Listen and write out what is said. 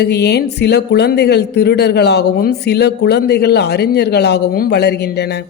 ஏன் சில குழந்தைகள் திருடர்களாகவும் சில குழந்தைகள் அறிஞர்களாகவும் வளர்கின்றன?